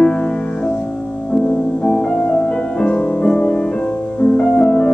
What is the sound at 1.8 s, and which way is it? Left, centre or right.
Music, centre.